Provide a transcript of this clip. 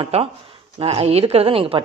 மாட்டோம். நான் இருக்கிறத நீங்கள்.